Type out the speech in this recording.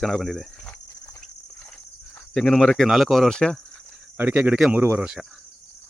ಚೆನ್ನಾಗಿ ಬಂದಿದೆ. ತೆಂಗಿನ ಮರಕ್ಕೆ 4.5 ವರ್ಷ, ಅಡಿಕೆ ಗಿಡಕ್ಕೆ 3.5 ವರ್ಷ.